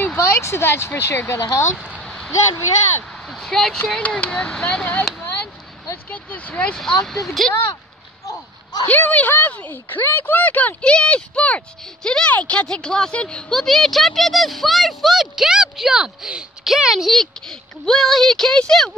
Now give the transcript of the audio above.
Bike, so that's for sure gonna help. Then we have the track trainer here, Ben Hagman. Let's get this race off to the ground. Here we have Crankwork on EA Sports. Today, Captain Clausen will be attempting this 5-foot gap jump. Will he case it?